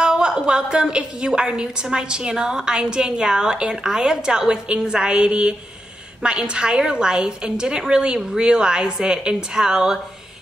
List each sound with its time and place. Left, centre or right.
0.0 s a woman's voice: centre